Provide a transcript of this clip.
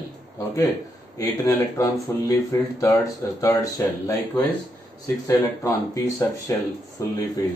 Okay, 18 electron fully filled third shell. Likewise, 6 electron p subshell fully filled.